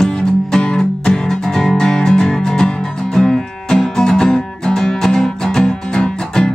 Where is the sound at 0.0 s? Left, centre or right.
Centre.